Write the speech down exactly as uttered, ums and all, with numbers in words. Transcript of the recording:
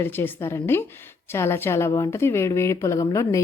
చేస్తారండి. చాలా చాలా బాగుంటుంది. వేడి వేడి పులగంలో నెయ్యి.